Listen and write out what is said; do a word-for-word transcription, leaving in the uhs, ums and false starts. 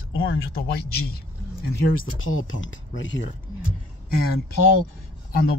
Orange with the white G. And here's the Paul pump right here. Yeah. And Paul, on the